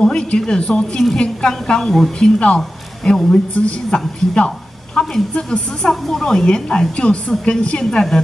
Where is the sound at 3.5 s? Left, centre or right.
Left.